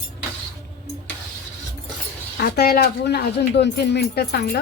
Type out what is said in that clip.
आता याला आपण अजून 2-3 मिनटं चांगलं.